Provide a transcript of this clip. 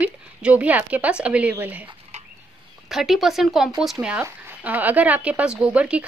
जो भी आपके पास अवेलेबल है। 30% कॉम्पोस्ट में आप अगर आपके पास गोबर की